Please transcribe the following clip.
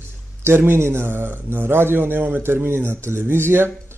Термини на радио, немаме термини на телевизија.